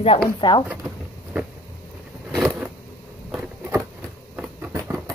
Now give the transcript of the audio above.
That one fell.